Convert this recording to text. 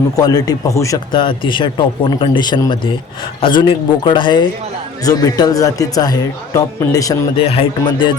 तुम्ही क्वालिटी पाहू शकता, अतिशय टॉप वन कंडिशनमध्ये. अजून एक बोकड आहे जो बिटल जातीचा आहे, टॉप कंडिशनमध्ये, हाईटमध्ये.